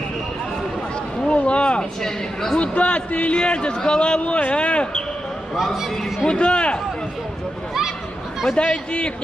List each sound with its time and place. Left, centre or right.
1.2 s a sound: left
2.0 s a sound: centre
2.6 s a man's voice: left
5.8 s a man's voice: centre
6.2 s a man's voice: left
8.6 s a man's voice: left